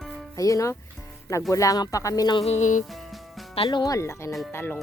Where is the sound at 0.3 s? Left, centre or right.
Left.